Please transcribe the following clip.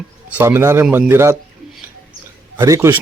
स्वामीनारायण मंदिरात हरेकृष्ण.